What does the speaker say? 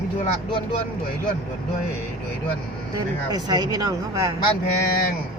มีธุระด่วนด่วนด้วยด่วนด่วนด้วยด้วยด่วน เดิน นะครับ ไปใส่พี่น้องเขาว่า บ้านแพง